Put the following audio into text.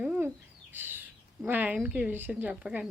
మా ఆయనకి ఈ విషయం చెప్పకండి.